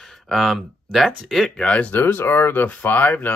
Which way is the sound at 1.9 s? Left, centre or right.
Left.